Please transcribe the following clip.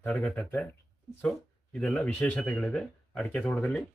ತಡೆಗಟ್ಟುತ್ತೆ. So ಇದೆಲ್ಲ ವಿಶೇಷತೆಗಳಿದೆ ಅಡಿಕೆ ತೋಟದಲ್ಲಿ.